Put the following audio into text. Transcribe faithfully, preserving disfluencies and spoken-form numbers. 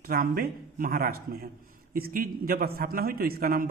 ट्राम्बे महाराष्ट्र में है। इसकी जब स्थापना हुई तो इसका नाम।